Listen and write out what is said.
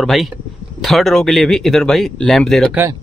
और भाई third row के लिए भी इधर भाई लैंप दे रखा है।